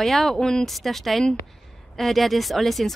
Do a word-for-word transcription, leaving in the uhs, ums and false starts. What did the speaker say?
Und der Stein, äh, der das alles ins